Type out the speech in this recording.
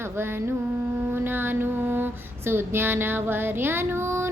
ನಾನು ಸುಜ್ಞಾನವರ್ಯನು.